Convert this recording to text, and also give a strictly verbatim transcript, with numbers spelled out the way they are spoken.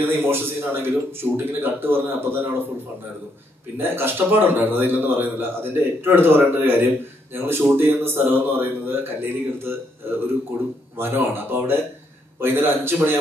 Emotional scene ആണെങ്കിലും ഷൂട്ടിങ്ങിന് cut പറഞ്ഞാൽ അപ്പൊ തന്നെ അവിടെ ഫുൾ ഫണ്ണായിരുന്നു. പിന്നെ കഷ്ടപ്പാടുണ്ടായിരുന്നു, അതില്ലെന്ന് പറയുന്നില്ല. അതിന്റെ ഏറ്റവും എടുത്ത് പറയേണ്ട ഒരു കാര്യം, ഞങ്ങൾ ഷൂട്ട് ചെയ്യുന്ന സ്ഥലം എന്ന് പറയുന്നത് കല്ലേരിക്കടുത്ത് ഒരു കൊടും വനമാണ്. അപ്പൊ അവിടെ വൈകുന്നേരം അഞ്ചു മണിയാകുമ്പോൾ.